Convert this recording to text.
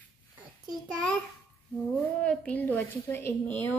Ôi, pib luas tsis tuaj es me.